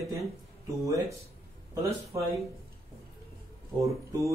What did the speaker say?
लेते हैं 2x plus 5 और 2।